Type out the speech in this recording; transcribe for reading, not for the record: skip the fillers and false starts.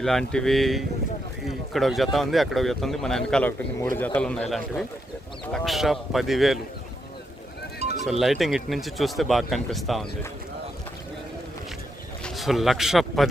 ఇలాంటివి ఇక్కడ ఒక జత ఉంది, అక్కడ ఒక జత ఉంది, మన వెనకాల ఒకటి ఉంది, మూడు జతలు ఉన్నాయి ఇలాంటివి. 1,10,000. సో లైటింగ్ ఇటు నుంచి చూస్తే బాగా కనిపిస్తూ ఉంది. సో 1,10,000.